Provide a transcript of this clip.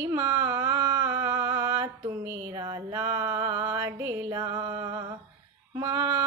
माँ तू मेरा लाडला, माँ।